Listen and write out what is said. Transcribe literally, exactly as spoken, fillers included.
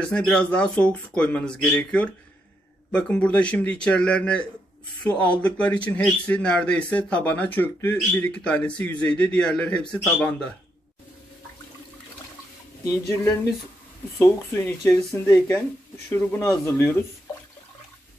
İçerisine biraz daha soğuk su koymanız gerekiyor. Bakın burada şimdi içerilerine su aldıkları için hepsi neredeyse tabana çöktü. Bir iki tanesi yüzeyde, diğerleri hepsi tabanda. İncirlerimiz soğuk suyun içerisindeyken şurubunu hazırlıyoruz.